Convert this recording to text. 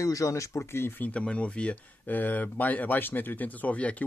O Jonas porque, enfim, também não havia abaixo de 1,80 m, só havia aqui.